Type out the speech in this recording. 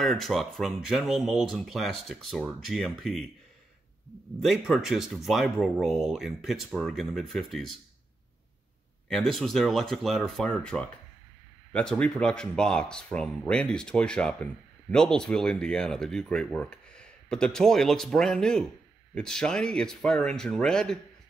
Fire truck from General Molds and Plastics, or GMP. They purchased Vibro-Roll in Pittsburgh in the mid-50s. And this was their electric ladder fire truck. That's a reproduction box from Randy's Toy Shop in Noblesville, Indiana. They do great work. But the toy looks brand new. It's shiny, it's fire engine red.